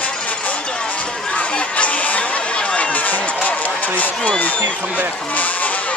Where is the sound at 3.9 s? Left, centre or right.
Left.